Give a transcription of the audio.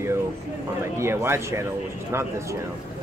On my DIY channel, which is not this channel.